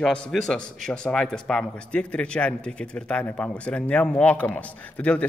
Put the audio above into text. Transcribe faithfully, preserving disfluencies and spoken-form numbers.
Jos visos šios savaitės pamokos, tiek trečiadienio, tiek ketvirtadienio pamokos yra nemokamos. Todėl.